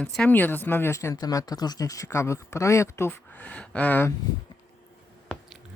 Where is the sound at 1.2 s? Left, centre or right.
Left.